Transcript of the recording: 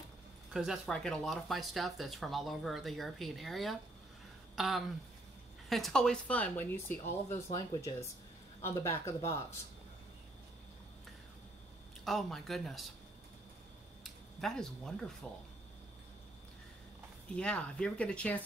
because that's where I get a lot of my stuff that's from all over the European area. It's always fun when you see all of those languages on the back of the box. Oh my goodness. That is wonderful. Yeah, if you ever get a chance